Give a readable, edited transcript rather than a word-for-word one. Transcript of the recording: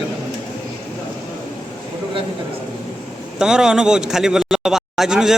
Photography કરી. તમારો અનુભવ ખાલી, મતલબ આજનું જે.